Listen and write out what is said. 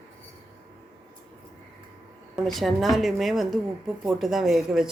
நம்ம சென்னாலையுமே வந்து உப்பு போட்டு தான் வேக வச்சு.